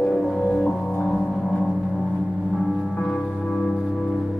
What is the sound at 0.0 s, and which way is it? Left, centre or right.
Music, centre.